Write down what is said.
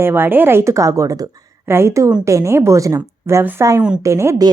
వాడే రైతు కాకూడదు. రైతు ఉంటేనే భోజనం, వ్యవసాయం ఉంటేనే.